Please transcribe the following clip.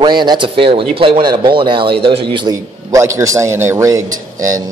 Ran, that's a fair one. You play one at a bowling alley, those are usually, like you're saying, they're rigged, and